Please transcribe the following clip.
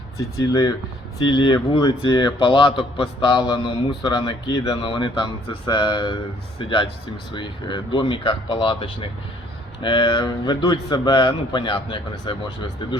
Ці цілі вулиці палаток поставлено, мусора накидано, вони там це все сидять в цих своїх доміках палаточних. Ведуть себе, ну, понятно, як вони себе можуть вести. Дуже.